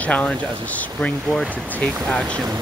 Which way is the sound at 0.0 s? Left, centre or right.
Left.